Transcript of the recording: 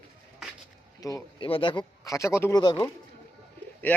তো এবার দেখো খাঁচা কতগুলো দেখো।